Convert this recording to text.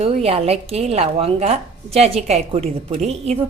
ಏಲಕ್ಕಿ, ಲವಂಗ, ಜಾಜಿಕಾಯಿ ಕುಡಿದ ಪುಡಿ. ಇದು.